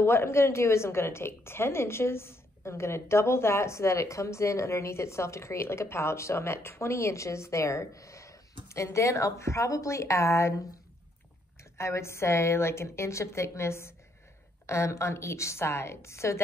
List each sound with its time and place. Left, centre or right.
0.0 s a woman's voice: left
11.8 s a woman's voice: left